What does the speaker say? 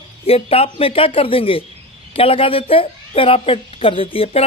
ये टॉप में क्या कर देंगे, क्या लगा देते, पैरापेट कर देती है।